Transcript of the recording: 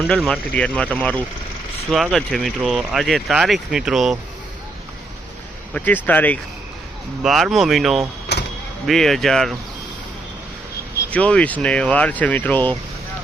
Gondal market યાર્ડમાં તમારું સ્વાગત છે મિત્રો. આજે તારીખ મિત્રો 25 તારીખ, 12મો મહિનો 2024ને વાર છે મિત્રો.